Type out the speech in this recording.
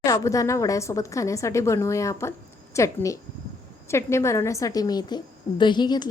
साबुदाणा वड्यासोबत खाण्यासाठी बनवूया आपण चटणी. चटणी बनवण्यासाठी मी इथे दही घेतलं.